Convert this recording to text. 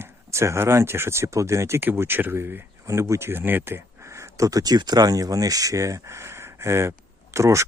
Це гарантія, що ці плоди не тільки будуть червиві, вони будуть і гнити. Тобто ті в травні вони ще трошки.